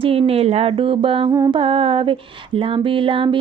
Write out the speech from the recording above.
લાડુ બહુ ભાવે. લાંબી લાંબી.